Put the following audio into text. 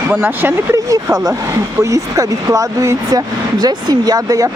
Вона ще не приїхала. Поїздка відкладується. Вже сім'я, де я